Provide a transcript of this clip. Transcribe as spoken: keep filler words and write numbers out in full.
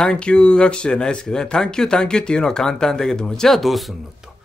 探究学習じゃないですけどね、探究探究っていうのは簡単だけども、じゃあどうすんのと。